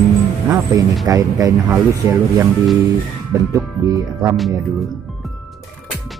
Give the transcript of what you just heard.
apa ini, kain-kain halus ya lur, yang dibentuk di ram ya dulu.